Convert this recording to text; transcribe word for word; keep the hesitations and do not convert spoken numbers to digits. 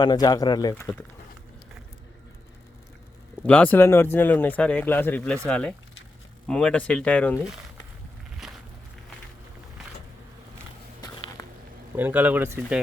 మన జాగ్రత్త లేకపోతే. గ్లాసులన్నీ ఒరిజినల్ ఉన్నాయి సార్, ఏ గ్లాసు రిప్లేస్ కాలే. ముంగట సిల్ టైర్ ఉంది, వెనకాల కూడా సిల్ టైర్.